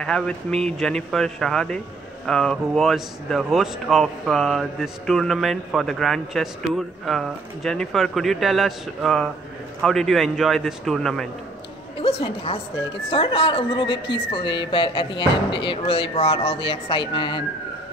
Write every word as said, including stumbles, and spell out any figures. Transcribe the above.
I have with me Jennifer Shahade, uh, who was the host of uh, this tournament for the Grand Chess Tour. Uh, Jennifer, could you tell us uh, how did you enjoy this tournament? It was fantastic. It started out a little bit peacefully, but at the end it really brought all the excitement.